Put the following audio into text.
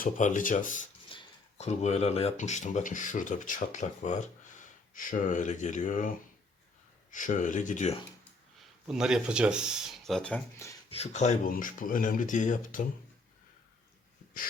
Toparlayacağız. Kuru boyalarla yapmıştım. Bakın şurada bir çatlak var. Şöyle geliyor. Şöyle gidiyor. Bunları yapacağız zaten. Şu kaybolmuş. Bu önemli diye yaptım.